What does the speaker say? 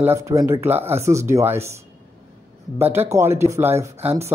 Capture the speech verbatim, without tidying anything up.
Left ventricular assist device. Better quality of life and